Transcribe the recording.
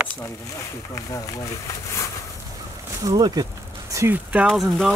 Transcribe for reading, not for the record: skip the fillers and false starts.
It's not even, I should have thrown that away. Look at $2,000.